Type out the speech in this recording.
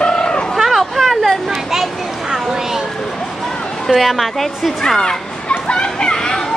它好怕人哦。马在吃草哎。对啊，马在吃草。